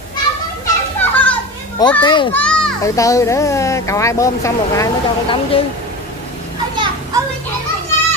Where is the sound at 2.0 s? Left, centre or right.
Centre.